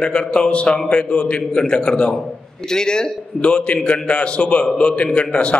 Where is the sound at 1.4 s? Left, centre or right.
Centre.